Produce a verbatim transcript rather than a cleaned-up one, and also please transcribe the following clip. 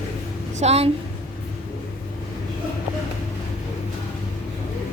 Saan?